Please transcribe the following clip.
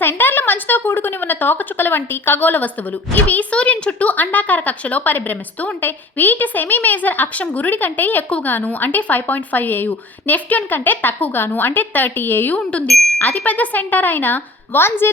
సెంటార్లు మంచుతో కూడుకుని ఉన్న తోకచుక్కల వంటి ఖగోళ వస్తువులు. ఇవి సూర్యుని చుట్టూ అండాకార కక్షలో పరిభ్రమిస్తూ ఉంటాయి. వీటి సెమీ మేజర్ అక్షం గురుడి కంటే ఎక్కువగాను అంటే 5.5 AU, Neptune కంటే తక్కువగాను అంటే 30 AU ఉంటుంది. అతిపెద్ద సెంటర్ అయిన 1.